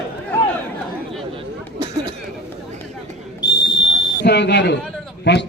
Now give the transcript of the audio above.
గారు ఫస్ట్.